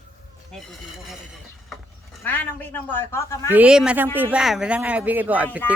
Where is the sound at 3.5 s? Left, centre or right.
Centre.